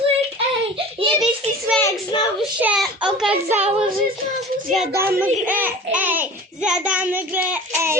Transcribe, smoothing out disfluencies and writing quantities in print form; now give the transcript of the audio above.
Ej! Niebieski swag, znowu się okazało, że zjadamy grę, ej, zjadamy grę, ej.